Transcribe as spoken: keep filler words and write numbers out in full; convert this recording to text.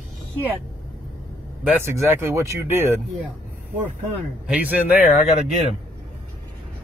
Shit. That's exactly what you did. Yeah. Where's Connor? He's in there. I gotta get him.